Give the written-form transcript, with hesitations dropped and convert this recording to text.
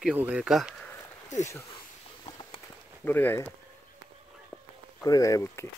きい方がええか。よいしょ。どれがええ？どれがええ、ブッキー。